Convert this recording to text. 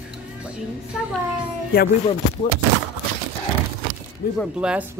We're eating Subway. Yeah, we were, whoops. We were blessed.